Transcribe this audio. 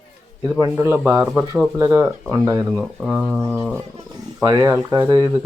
ഇത് പണ്ടുള്ള ബാർബർ ഷോപ്പിലൊക്കെ ഉണ്ടായിരുന്നു. പഴയ ആൾക്കാർ ഇത്.